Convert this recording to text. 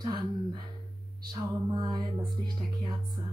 Dann schaue mal in das Licht der Kerze.